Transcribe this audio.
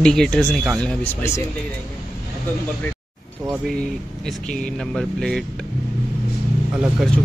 Indicators निकालने हैं अब इसमें से। तो अभी इसकी नंबर प्लेट अलग कर चुके।